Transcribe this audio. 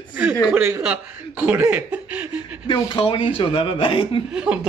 これがこれ。でも顔認証ならない。本当。